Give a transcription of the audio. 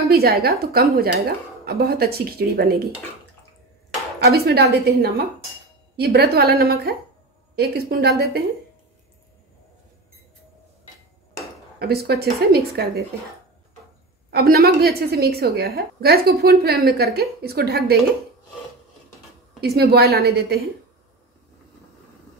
भी जाएगा तो कम हो जाएगा और बहुत अच्छी खिचड़ी बनेगी। अब इसमें डाल देते हैं नमक। ये व्रत वाला नमक है, 1 स्पून डाल देते हैं। अब इसको अच्छे से मिक्स कर देते हैं। अब नमक भी अच्छे से मिक्स हो गया है। गैस को फुल फ्लेम में करके इसको ढक देंगे। इसमें बॉयल आने देते हैं।